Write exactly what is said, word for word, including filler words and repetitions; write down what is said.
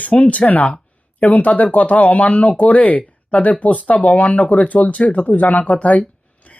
শুনছে না এবং তাদের কথা অমান্য করে, তাদের প্রস্তাব অমান্য করে চলছে, এটা তো জানা কথাই।